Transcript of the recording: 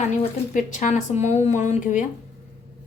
पाणी ओतून पीठ छान असं मऊ मळून घेऊया.